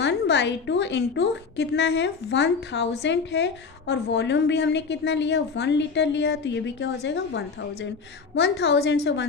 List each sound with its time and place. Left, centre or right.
0.0 s a woman's voice: left